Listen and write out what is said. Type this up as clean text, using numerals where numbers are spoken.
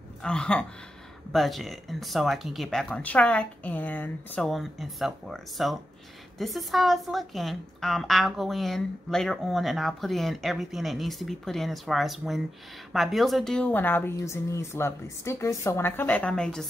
budget, and so I can get back on track and so on and so forth. So this is how it's looking. I'll go in later on and I'll put in everything that needs to be put in as far as when my bills are due, and I'll be using these lovely stickers. So when I come back, I may just